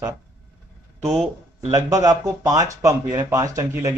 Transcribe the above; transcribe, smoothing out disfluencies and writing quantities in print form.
तो लगभग आपको 5 पंप यानी 5 टंकी लगी।